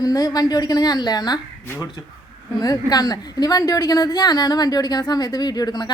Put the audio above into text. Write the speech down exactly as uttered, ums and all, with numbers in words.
ഇന്ന് വണ്ടി ഓടിക്കണ ഞാനല്ലേ അണ്ണാ? ഇന്ന് കണ്ണ് ഇനി വണ്ടി ഓടിക്കണത് ഞാനാണ്. വണ്ടി ഓടിക്കണ സമയത്ത് വീഡിയോ എടുക്കണ.